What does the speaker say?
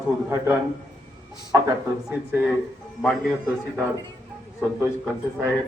उद्घाटन आपल्या तहसीलचे माननीय तहसीलदार संतोष कनसे साहेब.